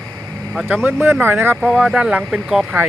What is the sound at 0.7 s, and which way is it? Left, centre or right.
Speech, right.